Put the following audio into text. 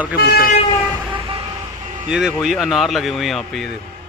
के बूटे, ये देखो, ये अनार लगे हुए हैं यहाँ पे, ये देखो।